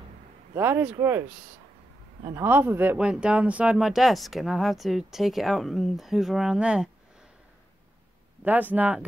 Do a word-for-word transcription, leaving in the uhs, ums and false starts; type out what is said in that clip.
That is gross. And half of it went down the side of my desk, and I have to take it out and hoover around there. That's not